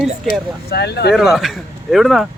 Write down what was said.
കേരള. കേരള. എവിടുന്നാ?